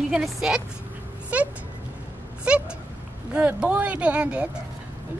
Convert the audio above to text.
You gonna sit? Sit? Sit. Good boy, Bandit.